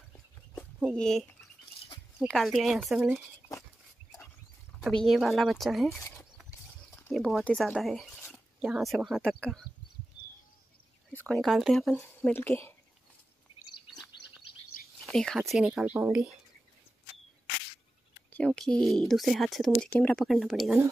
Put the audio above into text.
ये निकाल दिया यहाँ से मैंने। अभी ये वाला बच्चा है, ये बहुत ही ज़्यादा है यहाँ से वहाँ तक का। इसको निकालते हैं अपन मिलके। एक हाथ से निकाल पाऊँगी क्योंकि दूसरे हाथ से तो मुझे कैमरा पकड़ना पड़ेगा ना।